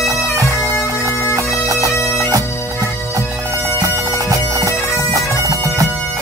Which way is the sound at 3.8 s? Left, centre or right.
Right.